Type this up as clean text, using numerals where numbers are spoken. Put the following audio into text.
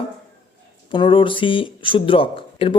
15-র C Shudraka. এরপর।